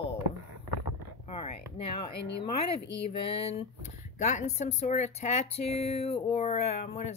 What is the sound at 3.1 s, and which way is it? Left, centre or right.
A woman's voice, centre.